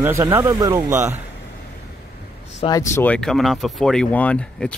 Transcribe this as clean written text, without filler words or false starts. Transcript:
There's another little side soi coming off of 41. It's